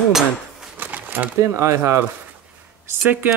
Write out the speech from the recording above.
Moment. And then I have second.